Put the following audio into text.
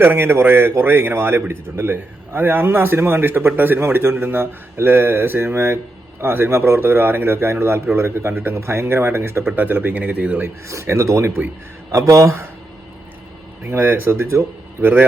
ഇറങ്ങിയതിന്റെ കുറേ ഇങ്ങനെ വാലെ പിടിച്ചിട്ടുണ്ടല്ലേ. അത് അന്ന് ആ സിനിമ കണ്ട് ഇഷ്ടപ്പെട്ട, സിനിമ പഠിച്ചുകൊണ്ടിരുന്ന അല്ലെ സിനിമാ പ്രവർത്തകരോ ആരെങ്കിലുമൊക്കെ അതിനോട് താല്പര്യമുള്ളവരൊക്കെ കണ്ടിട്ടങ്ങ് ഭയങ്കരമായിട്ടങ്ങ് ഇഷ്ടപ്പെട്ടാൽ ചിലപ്പോൾ ഇങ്ങനെയൊക്കെ ചെയ്ത് കളയും എന്ന് തോന്നിപ്പോയി. അപ്പോൾ നിങ്ങളെ ശ്രദ്ധിച്ചോ, വെറുതെ.